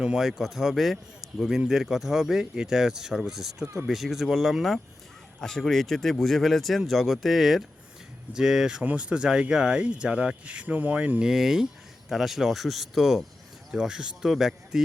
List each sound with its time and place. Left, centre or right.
0.0 s a man's voice: centre
8.8 s speech: centre
11.3 s a man's voice: centre